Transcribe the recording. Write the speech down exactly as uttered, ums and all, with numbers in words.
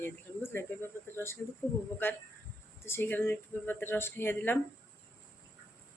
দিলাম, বুঝলে? পেঁপে পাতার রস কিন্তু খুব উপকার, তো সেই কারণে একটু পেঁপে পাতার রস খাইয়ে দিলাম।